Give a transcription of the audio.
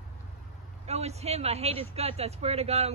Oh, it's him. I hate his guts. I swear to God, I'm